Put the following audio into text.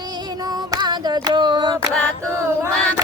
નું બાંધજો. ભાતું.